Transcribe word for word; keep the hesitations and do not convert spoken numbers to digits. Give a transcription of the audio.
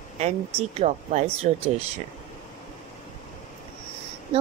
anti-clockwise rotation. Now